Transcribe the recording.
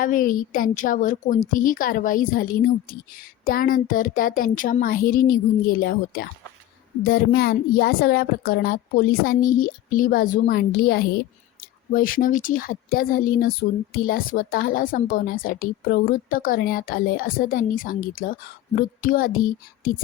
त्यावेळी त्यांच्यावर कोणतीही कारवाई झाली नव्हती. त्यानंतर त्या त्यांच्या माहेरी निघून गेल्या होत्या. दरम्यान या सगळ्या प्रकरणात पोलिसांनीही आपली बाजू मांडली आहे. वैष्णवीची हत्या झाली नसून तिला स्वतःला संपवण्यासाठी प्रवृत्त करण्यात आलंय असं त्यांनी सांगितलं. मृत्यूआधी तिचा.